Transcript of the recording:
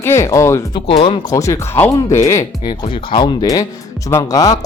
조금 거실 가운데, 예, 거실 가운데 주방과.